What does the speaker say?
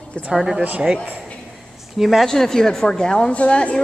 It's harder to shake. Can you imagine if you had 4 gallons of that? You